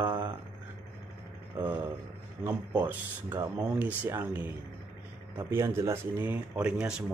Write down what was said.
Ngempos, nggak mau ngisi angin. Tapi yang jelas ini oringnya semua.